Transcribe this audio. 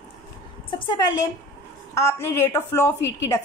सबसे पहले आपने rate of flow of heat की।